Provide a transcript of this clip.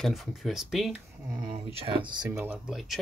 Can from QSP, which has a similar blade shape.